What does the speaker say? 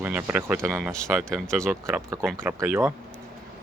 Переходьте на наш сайт ntzok.com.ua.